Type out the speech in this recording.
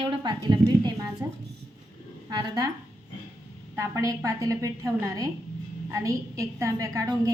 एवढं पातेलं पीठ आहे माझं अर्धा, तर आपण एक पातेलं पीठ ठेवणार आहे आणि एक तांब्या काढून घ्यायचा.